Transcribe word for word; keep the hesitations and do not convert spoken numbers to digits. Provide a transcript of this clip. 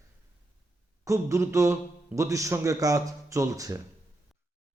খুব দ্রুত গতির সঙ্গে কাজ চলছে।